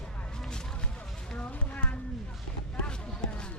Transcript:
2,090 บาท